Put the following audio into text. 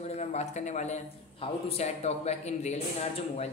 Video में हम बात करने वाले हैं how to set TalkBack in Realme Narzo mobile.